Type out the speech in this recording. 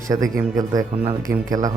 সাথে গেম খেলতো, এখন আর গেম খেলা।